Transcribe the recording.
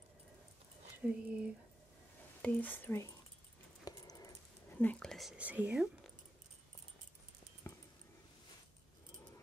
Show you these three necklaces here.